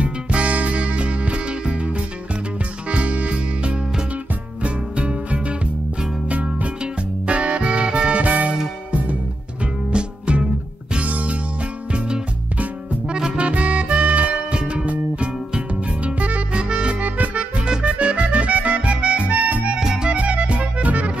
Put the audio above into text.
(no speech)